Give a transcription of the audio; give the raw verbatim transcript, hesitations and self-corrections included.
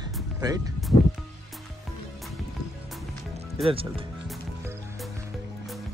Right, इधर चलते।